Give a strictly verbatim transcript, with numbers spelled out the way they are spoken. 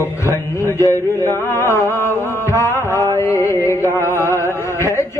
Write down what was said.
खंजर ना उठाएगा है जो।